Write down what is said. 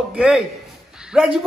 Okay. Reggie.